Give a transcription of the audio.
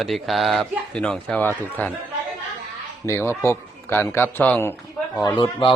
วัสดีครับ พี่น้องชาววาวทุกท่าน นี่ก็มาพบกันกับช่องออรุดว่าว